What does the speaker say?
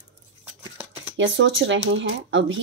या सोच रहे हैं अभी।